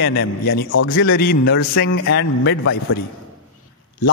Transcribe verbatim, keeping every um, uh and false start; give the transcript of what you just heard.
N M यानी auxiliary nursing and midwifery.